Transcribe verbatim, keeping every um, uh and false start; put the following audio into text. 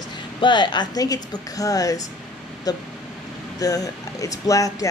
But I think it's because the, the it's blacked out.